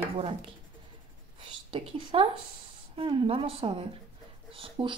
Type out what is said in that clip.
Por aquí. Este quizás. Vamos a ver. Es justo.